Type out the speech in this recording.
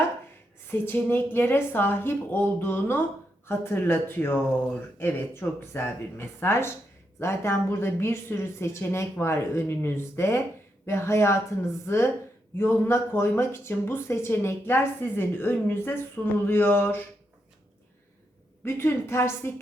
Seçeneklere sahip olduğunu hatırlatıyor. Evet, çok güzel bir mesaj. Zaten burada bir sürü seçenek var önünüzde ve hayatınızı yoluna koymak için bu seçenekler sizin önünüze sunuluyor. Bütün terslik